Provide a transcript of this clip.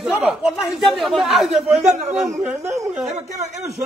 Walahi, n da minɛ ka bɔ. A ɲɛfɔ. N da minɛ ka bɔ. Ne ye mun kɛ? Ne ye mun kɛ? E bɛ.